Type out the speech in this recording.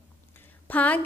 ഭാഗ്യ.